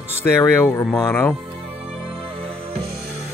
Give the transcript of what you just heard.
Stereo or mono.